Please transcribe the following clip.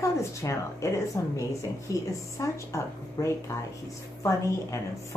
Out his channel. It is amazing. He is such a great guy. He's funny and informative.